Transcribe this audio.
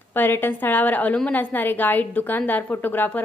पर्यटन स्थळावर अवलंबून असणारे गाईड, दुकानदार, फोटोग्राफर.